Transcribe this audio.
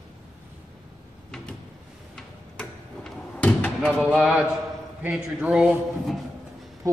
Another large pantry drawer.